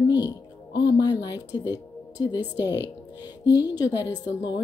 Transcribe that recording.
Me all my life to this day. The angel that is the Lord.